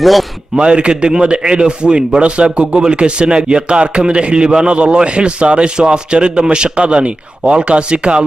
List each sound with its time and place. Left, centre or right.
0.0 s a man's voice: centre
0.6 s a man's voice: right
2.7 s a man's voice: right